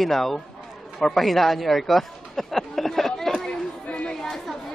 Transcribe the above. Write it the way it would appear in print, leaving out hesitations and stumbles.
Ginaw or pahinaan yung aircon. Kaya ngayon, mamaya sabi.